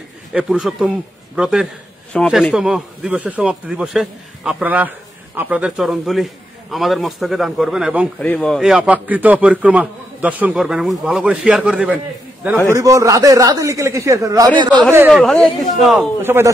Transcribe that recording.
এই পুরুষোত্তম ব্রতের শেষতম দিবসে, সমাপ্তি দিবসে আপনারা আপনাদের চরণধুলি আমাদের মস্তকে দান করবেন এবং এই অপ্রাকৃত পরিক্রমা দর্শন করবেন এবং ভালো করে শেয়ার করে দেবেন, যেন হরিবল রাধে রাধে লিখে লিখে শেয়ার করবেন। রাধে রাধে, হরে কৃষ্ণ। সবাই।